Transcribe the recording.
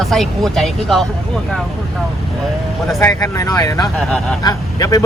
ใส่คู่ใจคือเก่า คู่เก่าคู่เก่า มอเตอร์ไซค์คันน้อยๆนะเนาะอ่ะเดี๋ยวไป